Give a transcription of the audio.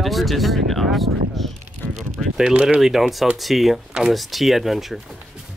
This is an ostrich. They literally don't sell tea on this tea adventure.